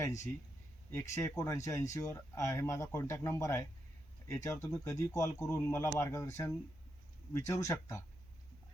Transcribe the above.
80 179 80वर आहे माझा contact number आहे. याच्यावर तुम्ही कधी कॉल करून मला मार्गदर्शन विचारू शकता.